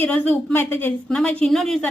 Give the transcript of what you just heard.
ఈ రోజు ఉప్మా అయితే చేసేసుకున్నాం. మా చిన్నోడు చూసారు.